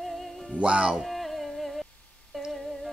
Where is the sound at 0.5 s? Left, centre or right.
Right.